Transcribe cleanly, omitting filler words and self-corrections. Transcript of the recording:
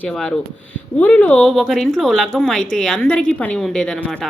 ఊరిలో ఒకరింట్లో లగ్గం అయితే అందరికీ పని ఉండేదన్నమాట.